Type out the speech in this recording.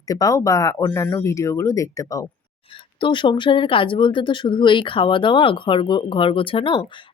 পাও বা অন্যান্য ভিডিওগুলো দেখতে পাও। তো সংসারের কাজ বলতে তো শুধু এই খাওয়া দাওয়া, ঘর গোছানো।